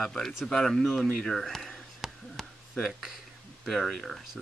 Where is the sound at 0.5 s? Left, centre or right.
Centre.